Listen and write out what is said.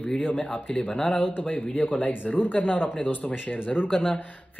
Video मैं आपके लिए बना रहा हूँ, तो भाई वीडियो को लाइक जरूर करना और अपने दोस्तों में शेयर जरूर करना।